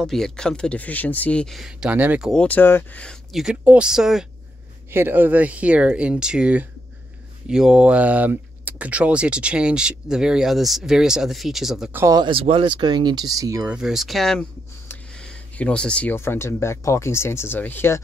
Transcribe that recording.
Be it comfort, efficiency, dynamic, auto. You can also head over here into your controls here to change the various other features of the car, as well as going in to see your reverse cam. You can also see your front and back parking sensors over here.